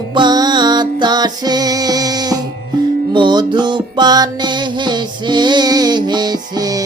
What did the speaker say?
বাতাসে মধুপানে হেসে হেসে।